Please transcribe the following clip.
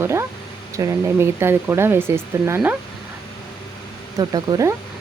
చూడండి, మిగతాది కూడా వేసేస్తున్నాను తోటకూర.